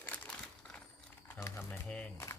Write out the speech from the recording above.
เราทำมาแห้ง